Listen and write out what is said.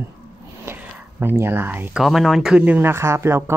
ไม่มีอะไร ก็มานอนคืนนึงนะครับ แล้วก็